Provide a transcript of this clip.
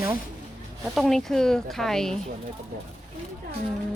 เนาะ แล้วตรงนี้คือไข่ ส่วนในกระบอก อืม